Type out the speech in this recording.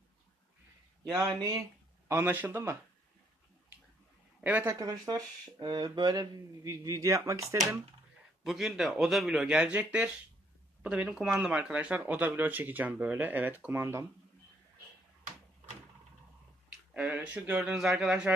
Yani anlaşıldı mı? Evet arkadaşlar, böyle bir video yapmak istedim. Bugün de oda vlog gelecektir. Bu da benim kumandam arkadaşlar. Oda vlog çekeceğim böyle. Evet, kumandam. Şu gördüğünüz arkadaşlar.